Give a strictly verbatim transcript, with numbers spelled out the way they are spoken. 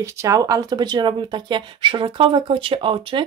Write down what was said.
Chciał, ale to będzie robił takie szerokowe kocie oczy.